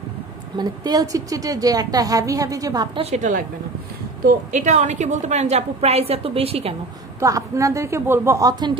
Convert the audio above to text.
মানে তেল চিটচিটে যে একটা হ্যাভি হ্যাভি যে ভাবটা সেটা লাগবে না। তো এটা অনেকে বলতে পারেন যে আপু প্রাইস এত বেশি কেন? তো আপনাদেরকে বলবো অথেন্টিক।